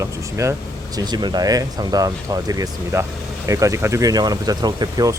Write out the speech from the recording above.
연락 주시면 진심을 다해 상담 도와드리겠습니다. 여기까지 가족이 운영하는 부자트럭 대표.